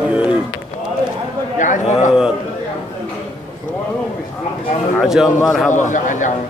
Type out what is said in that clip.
Yörük. Evet. Hacım merhaba.